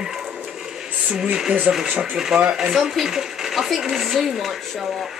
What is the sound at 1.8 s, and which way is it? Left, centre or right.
Speech, right.